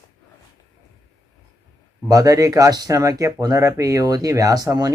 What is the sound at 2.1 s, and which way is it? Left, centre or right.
A man's voice, centre.